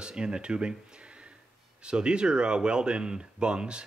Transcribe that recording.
In the tubing. So these are weld-in bungs.